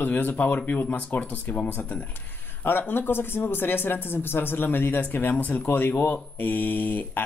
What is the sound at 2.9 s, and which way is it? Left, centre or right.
Speech, left.